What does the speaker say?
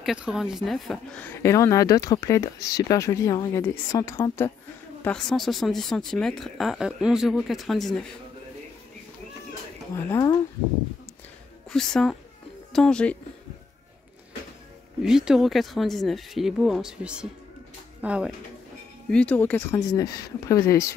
99. Et là, on a d'autres plaids super jolis, hein. Regardez, 130 par 170 cm à 11,99 €. Voilà. Coussin Tanger, 8,99 €. Il est beau, hein, celui-ci. Ah ouais, 8,99 €. Après, vous avez celui